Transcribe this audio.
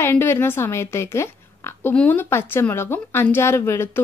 വഴണ്ട് വരുന്ന സമയത്തേക്ക് 3 പച്ചമുളകും 5-6 വെളുത്തുള്ളി.